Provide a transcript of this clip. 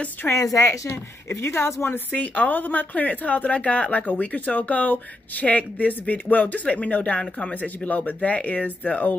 This transaction, if you guys want to see all of my clearance haul that I got like a week or so ago, check this video. Well, just let me know down in the comment section below. But that is the